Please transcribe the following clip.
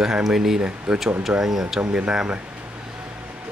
20 ni này, tôi chọn cho anh ở trong miền Nam này.